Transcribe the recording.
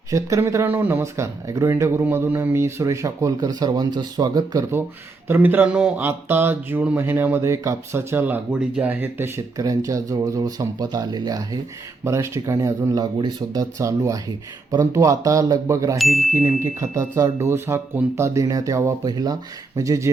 शेतकरी मित्रांनो नमस्कार. ॲग्रो इंडिया गुरुमधून मी सुरेश अकोलकर सर्वांचं स्वागत करतो. तर मित्रांनो, आता जून महिन्यामध्ये कापसाच्या लागवडी ज्या आहेत त्या शेतकऱ्यांच्या जवळजवळ संपत आलेल्या आहे. बऱ्याच ठिकाणी अजून लागवडीसुद्धा चालू आहे, परंतु आता लगभग राहील की नेमकी खताचा डोस हा कोणता देण्यात यावा पहिला, म्हणजे जे.